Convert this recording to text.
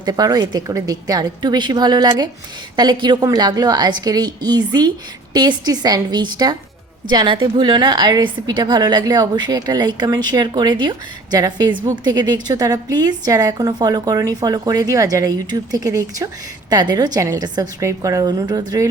পারো, এতে করে দেখতে আরেকটু বেশি ভালো লাগে। তাহলে কীরকম লাগলো আজকের এই ইজি টেস্টি স্যান্ডউইচটা জানাতে ভুলো না। আর রেসিপিটা ভালো লাগলে অবশ্যই একটা like, comment, share করে দিও। যারা ফেসবুক থেকে দেখছো তারা প্লিজ, যারা এখনও ফলো করোনি ফলো করে দিও। আর যারা ইউটিউব থেকে দেখছো তাদেরও চ্যানেলটা সাবস্ক্রাইব করার অনুরোধ রইল।